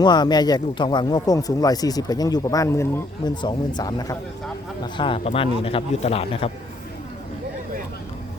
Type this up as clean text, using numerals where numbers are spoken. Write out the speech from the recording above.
งัวแม่แยกลูกทองว่างงัวโค้งสูง140ก็ยังอยู่ประมาณหมื่น 12,000 13,000นะครับ ราคาประมาณนี้นะครับอยู่ตลาดนะครับ